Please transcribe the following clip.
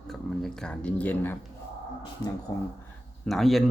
กับบรรยากาศเย็นๆนะครับ ยังคง หนาวเย็น